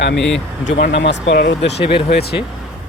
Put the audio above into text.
আমি জুমার নামাজ পড়ার উদ্দেশ্যে বের হয়েছি।